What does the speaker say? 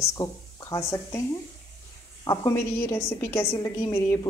इसको खा सकते हैं। आपको मेरी ये रेसिपी कैसी लगी, मेरी ये